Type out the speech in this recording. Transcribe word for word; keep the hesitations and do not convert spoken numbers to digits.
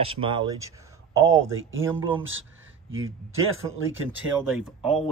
Mileage, all the emblems. You definitely can tell they've always